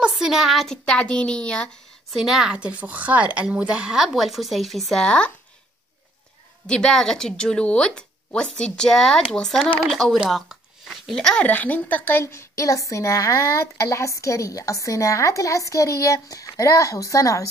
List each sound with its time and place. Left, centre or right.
0.1 s speech: centre
2.0 s a woman's voice: centre
2.5 s a woman's voice: centre
6.7 s a woman's voice: centre
10.2 s a sound: centre
11.4 s a woman's voice: centre; by 17.4 s left